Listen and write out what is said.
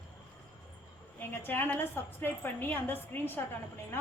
எங்கள் சேனலை சப்ஸ்கிரைப் பண்ணி அந்த ஸ்க்ரீன்ஷாட் அனுப்புனீங்கன்னா.